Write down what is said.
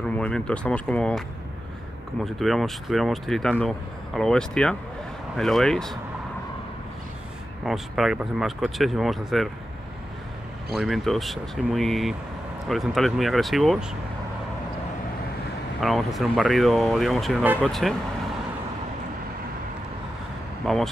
Un movimiento, estamos como si estuviéramos tiritando a lo bestia, ahí lo veis. Vamos a esperar a que pasen más coches y vamos a hacer movimientos así muy horizontales, muy agresivos. Ahora vamos a hacer un barrido, digamos, siguiendo al coche. Vamos.